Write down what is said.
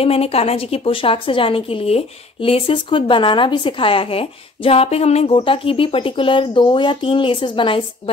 मैंने कान्हा जी की पोशाक सजाने के लिए लेसेस खुद बनाना भी सिखाया है, जहाँ पे हमने गोटा की भी पर्टिकुलर 2 या 3 लेसेस बनाई।